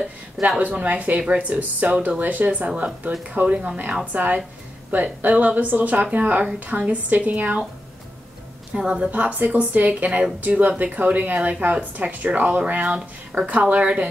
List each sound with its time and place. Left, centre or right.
0.6 s speech: right
8.7 s a woman's voice: centre
9.1 s speech: right